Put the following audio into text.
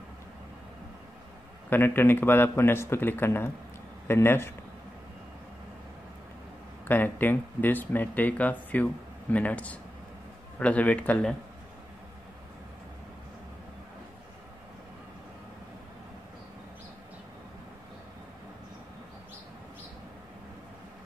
Connect करने के बाद आपको नेक्स्ट पे क्लिक करना है, फिर next, connecting, this may take a few minutes, थोड़ा सा वेट कर लें।